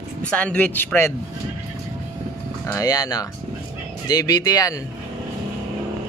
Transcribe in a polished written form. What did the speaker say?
Sandwich spread. Ayan oh. JBT yan.